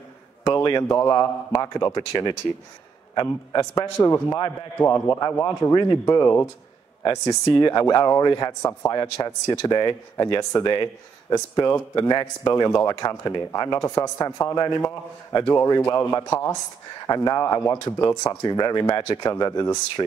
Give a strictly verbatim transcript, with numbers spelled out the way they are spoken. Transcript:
Billion dollar market opportunity. And especially with my background, what I want to really build, as you see, I, I already had some fire chats here today and yesterday, is build the next billion dollar company. I'm not a first-time founder anymore. I do already well in my past, and now I want to build something very magical in that industry.